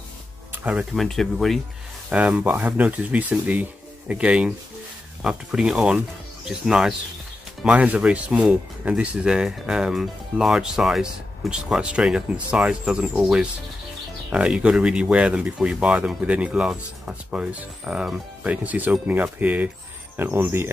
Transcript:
I recommend to everybody. But I have noticed recently, again, after putting it on, which is nice, my hands are very small, and this is a large size, which is quite strange. I think the size doesn't always, you got to really wear them before you buy them with any gloves, I suppose. But you can see it's opening up here and on the